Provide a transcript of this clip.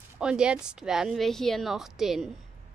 Und jetzt werden wir hier noch den